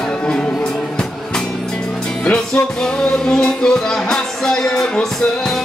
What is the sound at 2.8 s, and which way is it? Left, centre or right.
Music, centre.